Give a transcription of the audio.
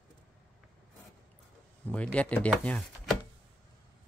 Mới đét đẹp đẹp nhá.